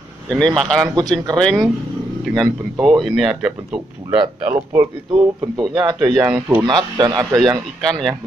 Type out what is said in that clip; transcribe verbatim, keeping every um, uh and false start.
Ini makanan kucing kering dengan bentuk ini ada bentuk bulat. Kalau bolt itu bentuknya ada yang donat dan ada yang ikan ya.